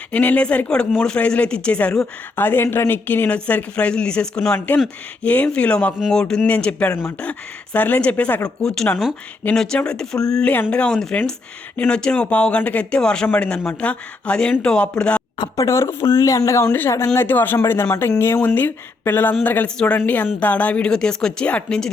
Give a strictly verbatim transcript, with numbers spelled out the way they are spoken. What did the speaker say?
నేను వెళ్ళేసరికి వాడికి మూడు ప్రైజులు అయితే ఇచ్చేశారు. అదేంట్రా నిక్కి, నేను వచ్చేసరికి ప్రైజులు తీసేసుకున్నావు అంటే, ఏం ఫీల్ మాకు ఇంకొకటి ఉంది అని చెప్పాడనమాట. సర్లే అని చెప్పేసి అక్కడ కూర్చున్నాను. నేను వచ్చినప్పుడు అయితే ఫుల్ ఎండగా ఉంది ఫ్రెండ్స్. నేను వచ్చిన ఒక పావు గంటకైతే వర్షం పడింది అనమాట. అదేంటో అప్పుడు దా అప్పటి వరకు ఫుల్ ఎండగా ఉండి సడన్గా అయితే వర్షం పడింది అనమాట. ఇంకేముంది, పిల్లలందరూ కలిసి చూడండి ఎంత హడావిడిగా తీసుకొచ్చి అటు నుంచి.